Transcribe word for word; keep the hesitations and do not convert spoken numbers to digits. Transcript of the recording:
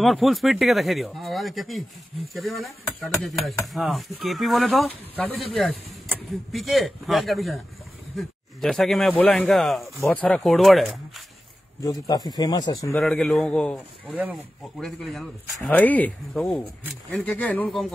तुम्हार full speed ଟିକେ ଦେଖେଇ ଦିଅ। हाँ, केपी केपी ମାନେ କାଟୁଛେ ପିଆଜ। हाँ, केपी बोले तो? କାଟୁଛେ ପିଆଜ, पीके प्याज କାଟୁଛେ। जैसा कि मैं बोला, इनका बहुत सारा कोडवर्ड है जो कि काफी फेमस है सुंदरगढ़ के लोगों को। ଓଡ଼ିଆ में ଓଡ଼ିଆ के जानो। है तो। एन के के नून कम।